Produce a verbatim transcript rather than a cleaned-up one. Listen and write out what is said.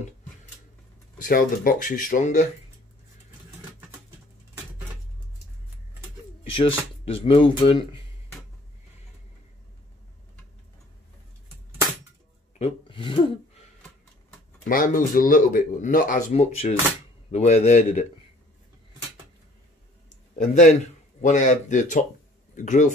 See how the box is stronger? It's just, there's movement. Oop. Mine moves a little bit, but not as much as the way they did it. And then when I had the top grill